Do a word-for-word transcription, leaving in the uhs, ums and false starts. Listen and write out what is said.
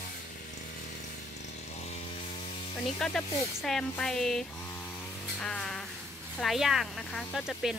วันนี้ก็จะปลูกแซมไป หลายอย่างนะคะ ก็จะเป็น